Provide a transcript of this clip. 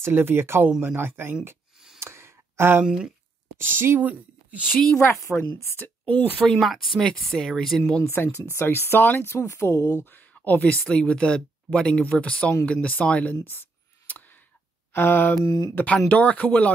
Olivia Colman, I think. She referenced all three Matt Smith series in one sentence. So Silence Will Fall, obviously with the Wedding of River Song and the Silence. The Pandorica Will